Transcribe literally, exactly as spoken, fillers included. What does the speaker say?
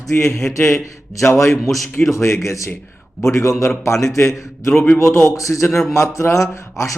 দিয়ে হেঁটে যাওয়াই মুশকিল হয়ে গেছে। বুড়িগঙ্গার পানিতে দ্রবীভূত অক্সিজেনের মাত্রা।